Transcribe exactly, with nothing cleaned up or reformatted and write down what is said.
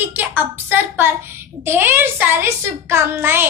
के अवसर पर ढेर सारी शुभकामनाएं।